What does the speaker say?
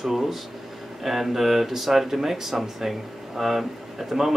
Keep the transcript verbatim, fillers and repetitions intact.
Tools and uh, decided to make something. Um, at the moment.